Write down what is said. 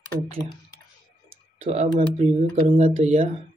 Okay, तो अब मैं प्रीव्यू करूँगा तो यह।